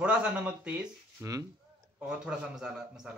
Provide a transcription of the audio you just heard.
थोड़ा सा नमक तेज और थोड़ा सा मसाला।